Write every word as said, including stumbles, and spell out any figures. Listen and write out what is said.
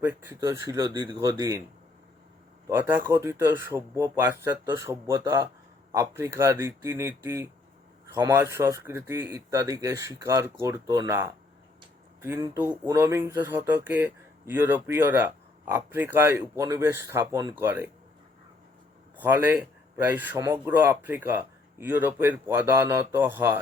উপেক্ষিত ছিল দীর্ঘদিন। তথাকথিত সভ্য পাশ্চাত্য সভ্যতা আফ্রিকার রীতিনীতি, সমাজ সংস্কৃতি ইত্যাদিকে স্বীকার করত না। কিন্তু ঊনবিংশ শতকে ইউরোপীয়রা আফ্রিকায় উপনিবেশ স্থাপন করে। ফলে প্রায় সমগ্র আফ্রিকা ইউরোপের পদানত হয়।